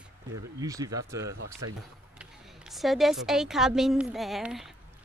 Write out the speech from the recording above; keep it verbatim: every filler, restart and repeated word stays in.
Yeah, but usually you have to like say. So there's a cabin there.